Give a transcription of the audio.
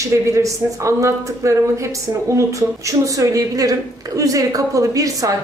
Pişirebilirsiniz. Anlattıklarımın hepsini unutun. Şunu söyleyebilirim. Üzeri kapalı 1 saat.